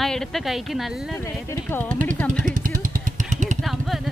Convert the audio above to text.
ആ എടുത്ത കൈക്ക് നല്ല വേദന. കോമഡി സംഭവിച്ചു. സംഭവം.